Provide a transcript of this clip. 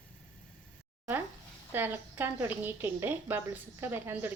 തിളക്കാൻ തുടങ്ങിയിട്ടുണ്ട്, ബബിൾസൊക്കെ വരാൻ തുടങ്ങി.